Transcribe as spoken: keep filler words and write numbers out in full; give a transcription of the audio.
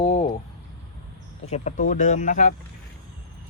ตะเข็บประตูเดิมนะครับ